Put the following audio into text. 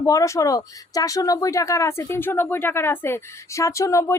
বড় সড়ো 490 টাকার আছে, 390 টাকার আছে, 790।